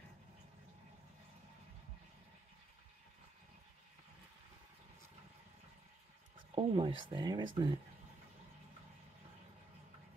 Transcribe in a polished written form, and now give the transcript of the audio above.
It's almost there, isn't it?